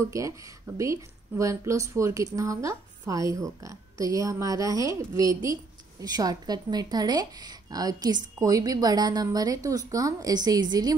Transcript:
हो गया। अभी 1 + 4 कितना होगा, 5 होगा। तो ये हमारा है वैदिक शॉर्टकट मेथड है। कोई भी बड़ा नंबर है तो उसको हम ऐसे इजीली।